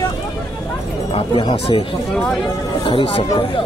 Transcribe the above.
आप यहाँ से खरीद सकते हैं।